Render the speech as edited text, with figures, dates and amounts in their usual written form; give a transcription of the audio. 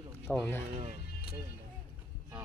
Tau na.